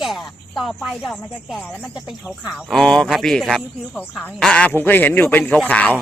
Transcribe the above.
ก่ ต่อไปดอกมันจะแก่แล้วมันจะเป็นขาวๆ อ๋อครับพี่ครับ ที่เป็นผิวๆขาวๆอย่างเงี้ย ผมเคยเห็นอยู่เป็นขาว